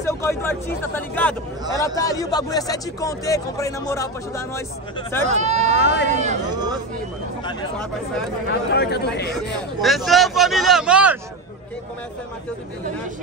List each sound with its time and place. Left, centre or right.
0.0 s speech: centre
5.2 s speech: right
5.8 s speech: left
6.0 s speech: right
8.5 s speech: left
9.8 s speech: centre